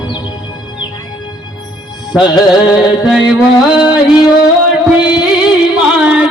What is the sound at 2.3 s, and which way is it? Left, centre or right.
Music, left.